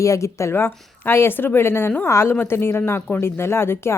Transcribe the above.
ಆಗಿತ್ತಲ್ವ, ಆ ಹೆಸರು ಬೇಳೆನ ನಾನು ಹಾಲು ಮತ್ತು ನೀರನ್ನು ಹಾಕ್ಕೊಂಡಿದ್ನಲ್ಲ, ಅದಕ್ಕೆ.